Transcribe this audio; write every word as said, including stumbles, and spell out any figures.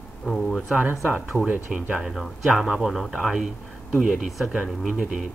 ဟိုစာတန်းစထိုးတဲ့ချိန်ကြာရင်တော့ကြာမှာပေါ့နော်တအားကြီးသူ့ရဲ့ဒီစက္ကန့်တွေမိနစ်တွေ။